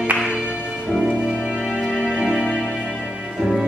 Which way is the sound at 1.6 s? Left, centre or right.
Centre.